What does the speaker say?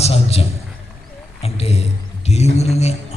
సాధ్యం అంటే దేవునిని.